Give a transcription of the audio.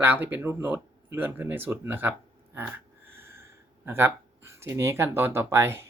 ลางที่เป็นรูปโน้ตเลื่อนขึ้นในสุดนะครับ นะครับ ทีนี้ขั้นตอนต่อไป